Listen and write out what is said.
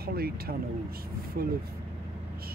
Polytunnels full of